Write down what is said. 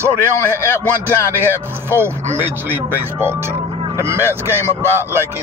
So they only had, at one time they had 4 Major League Baseball teams. The Mets came about like